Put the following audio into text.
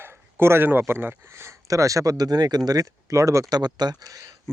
Coragen वापरणार. तर अशा पद्धतीने एकंदरीत प्लॉट बघता बघता.